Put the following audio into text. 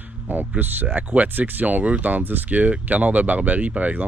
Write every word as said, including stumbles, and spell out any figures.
Plus aquatique si on veut, tandis que canard de Barbarie, par exemple,